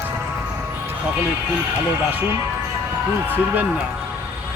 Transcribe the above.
সকলে ফুল ভালোবাসুন, ফুল ছিঁড়বেন না।